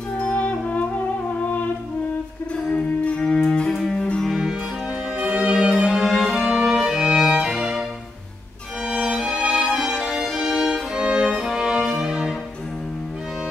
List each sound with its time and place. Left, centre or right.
0.2 s music: left
2.5 s music: left
3.4 s cello: centre
5.3 s music: centre
6.0 s music: centre
6.3 s music: centre
8.8 s music: centre